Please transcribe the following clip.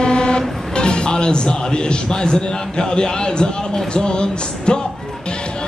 Alles da, wir schmeißen den Anker, wir halten alle Motoren, stopp!